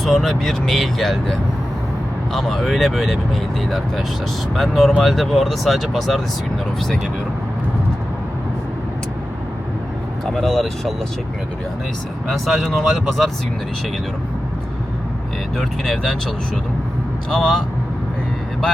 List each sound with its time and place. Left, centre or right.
0.0 s speech: centre
10.3 s speech: centre
12.6 s speech: centre
15.5 s speech: centre
17.3 s speech: centre